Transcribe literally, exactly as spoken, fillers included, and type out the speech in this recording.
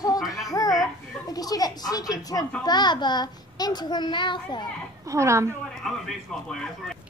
Hold her because she she keeps her bubba into her mouth. Hold on. I'm a baseball player.